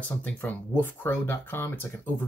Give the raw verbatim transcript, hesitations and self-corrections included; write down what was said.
Something from wolf crow dot com. It's like an overview.